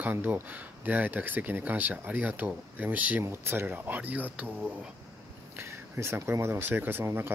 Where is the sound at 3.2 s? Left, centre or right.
Right.